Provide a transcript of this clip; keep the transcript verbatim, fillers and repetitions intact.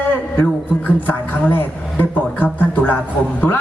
ลูกเพิ่งขึ้นศาลครั้งแรก ได้โปรดครับท่านตุลาคม ตุลา